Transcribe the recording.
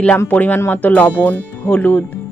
দিলাম পরিমাণ মতো লবণ, হলুদ।